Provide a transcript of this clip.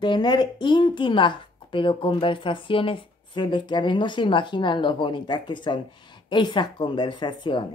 Tener íntimas, pero conversaciones celestiales. No se imaginan lo bonitas que son esas conversaciones.